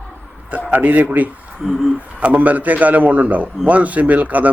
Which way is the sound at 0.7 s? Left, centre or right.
Right.